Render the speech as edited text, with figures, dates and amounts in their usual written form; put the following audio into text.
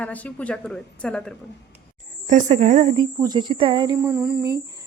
छान अशी पूजा करूयात. चला तर बघा. तर सगळ्यात आधी पूजेची तयारी म्हणून मी